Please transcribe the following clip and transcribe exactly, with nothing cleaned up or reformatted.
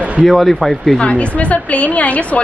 ये वाली फाइव के जी में है। हाँ, इसमें सर प्लेन ही आएंगे।